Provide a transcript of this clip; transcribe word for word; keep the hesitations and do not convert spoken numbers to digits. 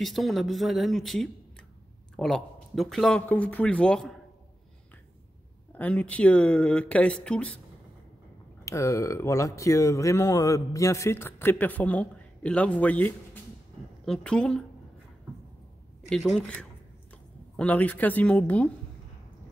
Piston, on a besoin d'un outil. Voilà. Donc là, comme vous pouvez le voir, un outil euh, K S Tools, euh, voilà, qui est vraiment euh, bien fait, très, très performant. Et là, vous voyez, on tourne et donc on arrive quasiment au bout.